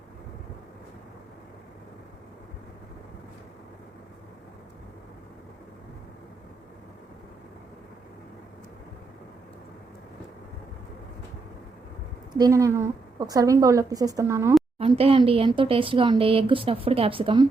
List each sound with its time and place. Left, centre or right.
12.4 s a woman's voice: centre
14.8 s speech: right